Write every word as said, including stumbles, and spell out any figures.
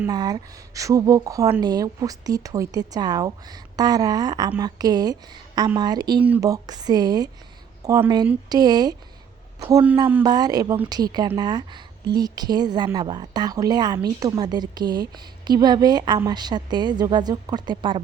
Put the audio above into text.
শুভক্ষণে উপস্থিত হইতে চাও, তারা আমাকে আমার ইনবক্সে কমেন্টে ফোন নাম্বার এবং ঠিকানা লিখে জানাবা, তাহলে আমি তোমাদেরকে কিভাবে আমার সাথে যোগাযোগ করতে পারব।